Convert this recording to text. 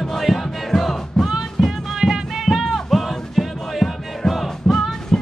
もやめろ。もんじゅもやめろ。もんじゅもやめろ。